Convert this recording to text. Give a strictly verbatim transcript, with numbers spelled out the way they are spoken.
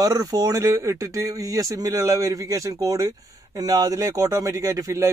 വേറൊരു ഫോണിൽ ഇട്ടിട്ട് ഈ സിമ്മിലുള്ള വെരിഫിക്കേഷൻ കോഡ് പിന്നെ അതിലേക്ക് ഓട്ടോമാറ്റിക്കായിട്ട് ഫില്ലായി.